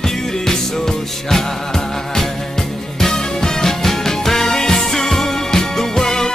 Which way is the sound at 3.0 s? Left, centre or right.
Centre.